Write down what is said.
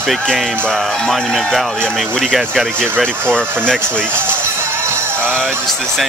Big game, Monument Valley. I mean, what do you guys got to get ready for next week? Just the same.